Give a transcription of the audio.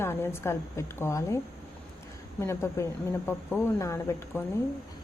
Onions కలిపి పెట్టుకోవాలి. మినపప్పు నానబెట్టుకొని.